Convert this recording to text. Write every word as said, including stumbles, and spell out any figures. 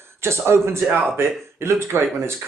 Just opens it out a bit. It looks great when it's